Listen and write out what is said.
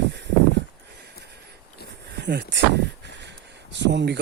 Evet. Son bir